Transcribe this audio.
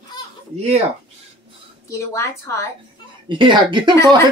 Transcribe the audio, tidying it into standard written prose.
Yeah. Get it while it's hot. Yeah, get it while.